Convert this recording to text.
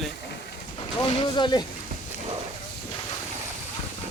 News वाले.